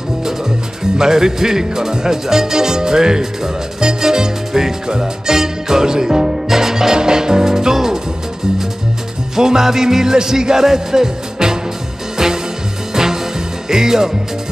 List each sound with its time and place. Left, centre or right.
0.9 s speech: centre
3.8 s music: right
9.3 s music: centre
12.9 s music: centre
13.7 s speech: centre